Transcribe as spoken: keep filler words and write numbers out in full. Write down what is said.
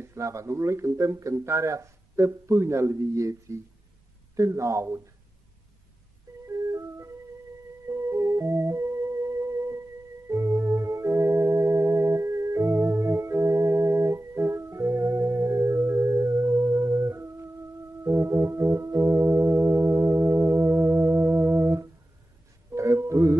Slava Domnului, cântăm cântarea Stăpân al vieții, te laud. Stăpân.